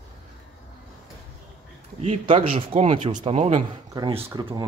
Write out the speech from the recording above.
И также в комнате установлен карниз скрытого.